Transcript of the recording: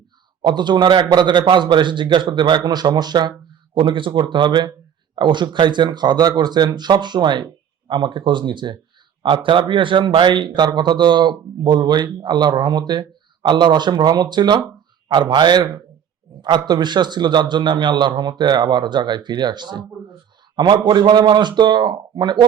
অথচ ওনারা একবার জায়গায় পাঁচবার এসে জিজ্ঞাসা করতে, ভাই কোনো সমস্যা, কোনো কিছু করতে হবে, ওষুধ খাইছেন, খাওয়া দাওয়া করছেন, সব সময় আমাকে খোঁজ নিচ্ছে। আর থেরাপি আসেন ভাই, তার কথা তো বলবোই, আল্লাহর রহমতে, আল্লাহর অসীম রহমত ছিল আর ভাইয়ের আত্মবিশ্বাস ছিল, যার জন্য আমি আল্লাহর রহমতে আবার জায়গায় ফিরে আসছি। আমার পরিবারের মানুষ তো মানে।